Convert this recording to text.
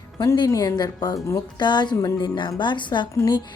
મંદિરની અંદર પગ મૂકતા જ મંદિરના 12 શાખની.